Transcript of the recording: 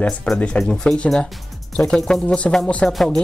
Essa para deixar de enfeite, né? Só que aí quando você vai mostrar para alguém,